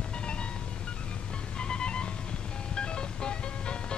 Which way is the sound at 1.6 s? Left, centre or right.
Left.